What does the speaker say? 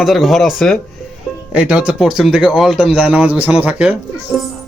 আমাদের ঘর আছে, এইটা হচ্ছে পশ্চিম দিকে অল টাইম জায়নামাজ বিছানো থাকে।